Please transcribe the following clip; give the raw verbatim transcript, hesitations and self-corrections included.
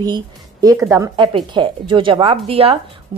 भी एकदम एपिक है। जो जवाब दिया।